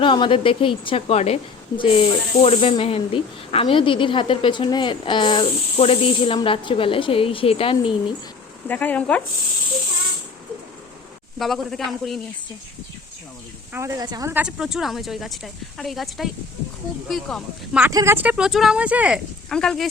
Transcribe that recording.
আমাদের দেখে ইচ্ছা করে যে পরবে মেহেন্দি। আমিও দিদির হাতের পেছনে করে দিয়েছিলাম রাত্রিবেলায়, সেটা আর নিইনি। দেখা এরকম কর। বাবা কোথা থেকে আম কুড়িয়ে নিয়ে এসছে? আমাদের কাছে প্রচুর আম হয়েছে ওই গাছটায়, আর এই গাছটাই খুবই কম। মাঠের গাছটায় প্রচুর আম হয়েছে। আমি কালকে।